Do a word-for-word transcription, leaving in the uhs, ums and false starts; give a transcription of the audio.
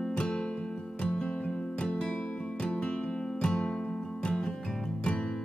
(no speech)